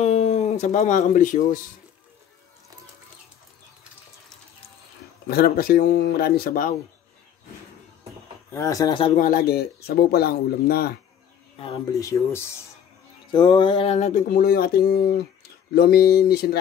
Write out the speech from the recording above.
Sabaw mga kambalicious. Masarap kasi yung maraming sabaw. Sinasabi ko nga lagi, sabaw pa lang ulam na, mga kambalicious. So, hayaan natin kumulo yung ating lomi Nissin.